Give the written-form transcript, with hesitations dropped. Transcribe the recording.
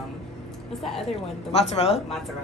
What's that other one? Mozzarella? Mozzarella.